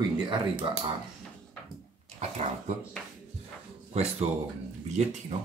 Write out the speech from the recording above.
Quindi arriva a Trump questo bigliettino.